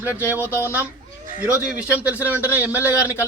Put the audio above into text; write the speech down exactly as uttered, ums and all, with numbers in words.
Complete చేయబోతా ఉన్నాం. ఈరోజు ఈ విషయం తెలిసిన వెంటనే ఎమ్మెల్యే గారిని.